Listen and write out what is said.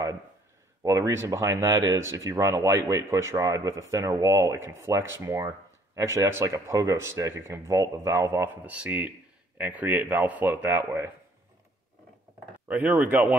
Well, the reason behind that is if you run a lightweight pushrod with a thinner wall, it can flex more. It actually acts like a pogo stick. It can vault the valve off of the seat and create valve float that way. Right here we've got one